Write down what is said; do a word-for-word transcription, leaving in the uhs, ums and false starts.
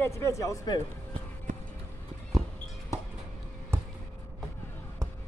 Već, već ja uspeo.